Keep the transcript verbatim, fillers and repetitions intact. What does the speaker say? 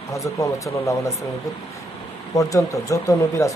হযরত মুহাম্মদ সাল্লাল্লাহু আলাইহি ওয়াসাল্লাম পর্যন্ত যত নবী রাসূল।